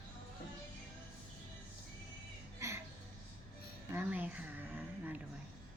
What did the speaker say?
ว่าไงคะ มารวย